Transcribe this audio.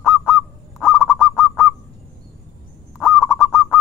(no speech)